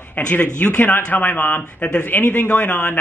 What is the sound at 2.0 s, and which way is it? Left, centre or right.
Speech, left.